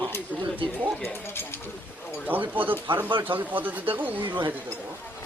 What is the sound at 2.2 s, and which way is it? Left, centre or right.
Speech, right.